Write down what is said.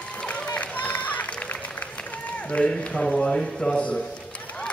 Megan Kamalani Gossett.